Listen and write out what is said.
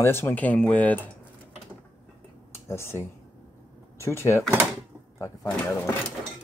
This one came with, let's see, two tips, if I can find the other one.